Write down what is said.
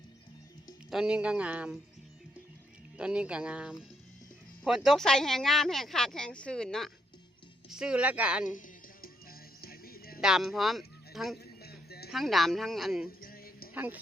ต้นนี้ก็งาม ต้นนี้ก็งาม ฝนตกใส่แฮงงาม แฮงคัก แฮงซื่นเนาะ ซื่นแล้วก็อันดำพร้อม ทั้งดำ ทั้งอัน ทั้ง